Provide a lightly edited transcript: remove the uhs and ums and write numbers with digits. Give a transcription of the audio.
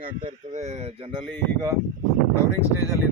ಆಗ್ತಾ ಇರ್ತದೆ. ಜನರಲಿ ಈಗ ಫ್ಲವರಿಂಗ್ ಸ್ಟೇಜಲ್ಲಿ.